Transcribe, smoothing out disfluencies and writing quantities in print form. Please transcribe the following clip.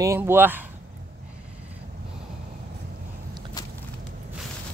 Ini buah.